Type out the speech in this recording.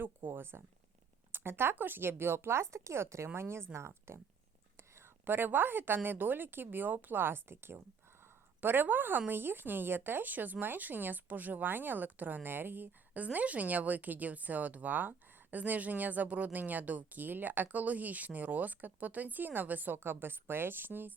Глюкоза. Також є біопластики, отримані з нафти. Переваги та недоліки біопластиків. Перевагами їхні є те, що зменшення споживання електроенергії, зниження викидів СО2, зниження забруднення довкілля, екологічний розкид, потенційна висока безпечність.